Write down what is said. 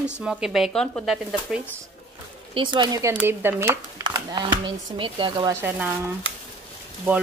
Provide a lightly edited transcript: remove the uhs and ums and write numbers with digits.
Smoky bacon. Put that in the fridge. This one, you can leave the meat. Ang minced meat. Gagawa siya ng ball.